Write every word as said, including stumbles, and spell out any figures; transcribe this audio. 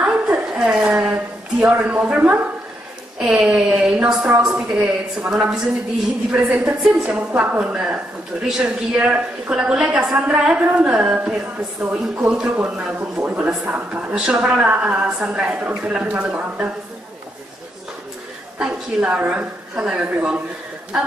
Eh, di Oren Moverman. E il nostro ospite, insomma, non ha bisogno di, di presentazioni, siamo qua con appunto Richard Gere e con la collega Sandra Ebron eh, per questo incontro con, con voi, con la stampa. Lascio la parola a Sandra Ebron per la prima domanda. Thank you, Lara. Hello, everyone. Um,